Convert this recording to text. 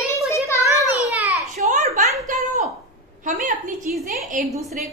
मुझे कहाँ दी है? शोर बंद करो। हमें अपनी चीजें एक दूसरे।